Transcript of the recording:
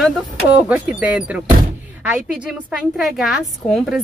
Fogo aqui dentro. Aí pedimos pra entregar as compras.